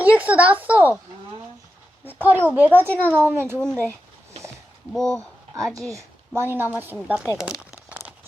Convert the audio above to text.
EX 나왔어! 루카리오 메가진화 나오면 좋은데. 뭐, 아직 많이 남았습니다, 팩은.